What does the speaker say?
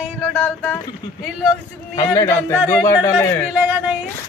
नहीं लोग डालता। इन लोग हम नहीं डालते, दो बार डाले हैं। मिलेगा नहीं।